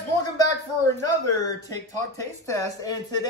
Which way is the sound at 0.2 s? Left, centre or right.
Centre.